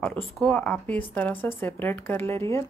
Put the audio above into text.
और उसको आप ही इस तरह से सेपरेट कर ले रही है।